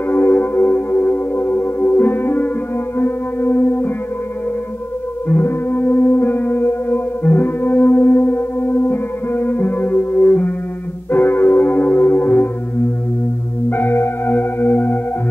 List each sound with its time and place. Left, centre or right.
0.1 s music: left
5.3 s music: left
13.7 s singing bowl: left